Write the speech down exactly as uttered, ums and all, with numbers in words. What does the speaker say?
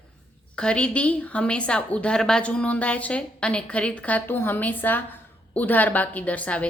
ખરીદી હંમેશા ઉધાર બાજુ નોંધાય છે અને ખરીદ ખાતું હંમેશા ઉધાર બાકી દર્શાવે.